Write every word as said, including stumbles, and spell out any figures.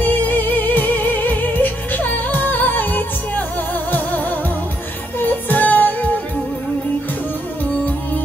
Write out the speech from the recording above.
海角，不知阮。